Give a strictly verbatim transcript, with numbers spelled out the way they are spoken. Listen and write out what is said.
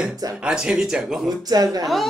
웃자고. 아, 재밌자고? 웃자고 하는.